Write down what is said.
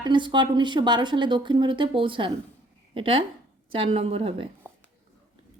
Scott 1912 সালে দক্ষিণ মেরুতে পৌঁছান, এটা 4 নম্বর হবে।